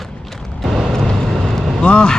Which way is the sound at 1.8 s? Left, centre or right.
Left.